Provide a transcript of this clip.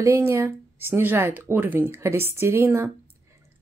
Снижает уровень холестерина.